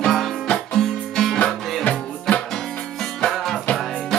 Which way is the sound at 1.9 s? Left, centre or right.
Left.